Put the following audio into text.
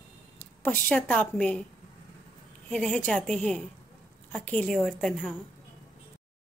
पश्चाताप में रह जाते हैं अकेले और तन्हा।